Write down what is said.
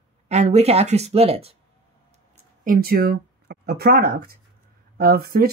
And we can actually split it into a product of 3 to